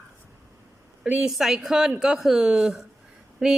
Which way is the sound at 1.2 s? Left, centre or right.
Centre.